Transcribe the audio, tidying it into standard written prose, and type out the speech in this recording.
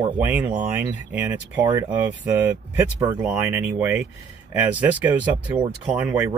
Fort Wayne line, and it's part of the Pittsburgh line anyway, as this goes up towards Conway.